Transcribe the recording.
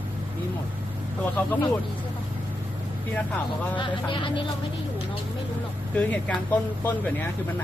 มีหมด ตัวเขาก็พูด พี่นักข่าวเขาก็ได้ฟัง อันนี้เราไม่ได้อยู่เราไม่รู้หรอก คือเหตุการณ์ต้นกว่านี้คือมัน